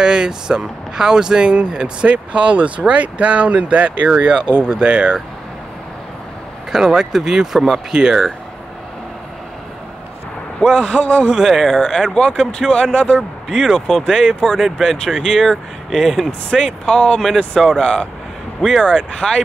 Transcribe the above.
Some housing, and St. Paul is right down in that area over there. Kind of like the view from up here. Well, hello there, and welcome to another beautiful day for an adventure here in St. Paul, Minnesota. We are at High